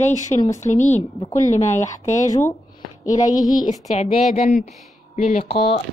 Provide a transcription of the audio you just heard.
جيش المسلمين بكل ما يحتاج إليه استعدادا للقاء.